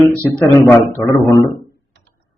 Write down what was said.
சித்தர்கள்பால் தொடர்பு கொண்டு.